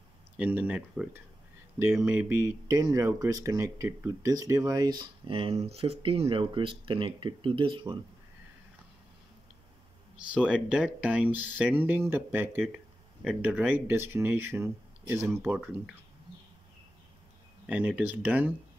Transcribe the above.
in the network. There may be 10 routers connected to this device and 15 routers connected to this one. So at that time, sending the packet at the right destination is important, and it is done.